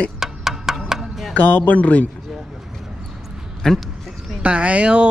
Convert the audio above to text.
Carbon rim and tyre.